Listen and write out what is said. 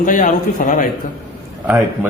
काही आरोपी फरार आहेत का? आहेत.